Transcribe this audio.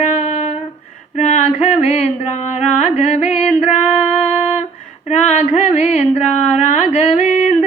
Raghavendra Raghavendra Raghavendra Raghavendra.